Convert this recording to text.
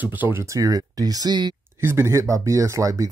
Super Soldier tier at DC. He's been hit by BS like Big